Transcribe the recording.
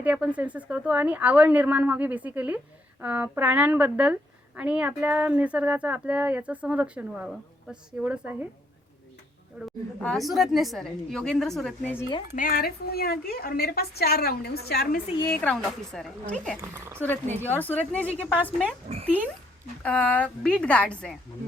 आपण सेन्सस करतो आणि आवड निर्माण व्हावी बेसिकली प्राण्यांबद्दल आणि आपल्या निसर्गाचं, आपल्या याचं संरक्षण व्हावं, बस एवढंच आहे. सुरतने सर है, योगेंद्र सुरतने जी है। मैं आरएफ हूँ यहाँ की और मेरे पास चार राउंड है, उस चार में से ये एक राउंड ऑफिसर है, ठीक है, सुरतने जी। और सुरतने जी के पास में तीन बीट गार्ड्स हैं।